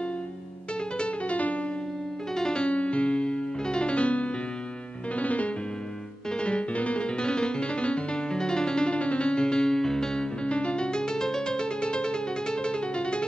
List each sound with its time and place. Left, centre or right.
0.9 s music: left
2.3 s music: centre
10.4 s music: left